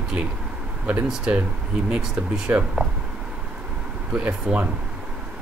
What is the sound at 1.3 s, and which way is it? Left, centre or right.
Speech, right.